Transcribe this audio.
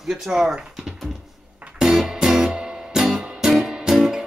Guitar.